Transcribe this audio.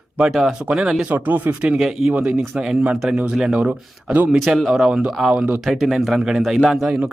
But so ಕೊನೆಯಲ್ಲಿ so 215ಗೆ ಈ ಒಂದು ಇನ್ನಿಂಗ್ಸ್ನ ಎಂಡ್ ಮಾಡ್ತಾರೆ ನ್ಯೂಜಿಲೆಂಡ್ ಅವರು. ಅದು ಮಿಚೆಲ್ ಅವರ ಒಂದು 39 ರನ್ಗಳಿಂದ. ಇಲ್ಲ ಅಂತ ಇನ್ನೂ.